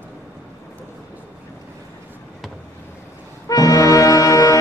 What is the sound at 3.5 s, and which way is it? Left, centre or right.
Music, left.